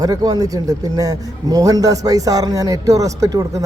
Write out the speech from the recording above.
അവരൊക്കെ വന്നിട്ടുണ്ട്. പിന്നെ മോഹൻദാസ് പൈ സാറിന് ഞാൻ ഏറ്റവും റെസ്പെക്റ്റ് കൊടുക്കുന്ന.